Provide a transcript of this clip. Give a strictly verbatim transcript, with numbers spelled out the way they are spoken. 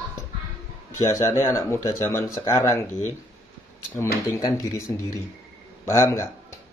Biasanya anak muda zaman sekarang ki mementingkan diri sendiri. Paham nggak?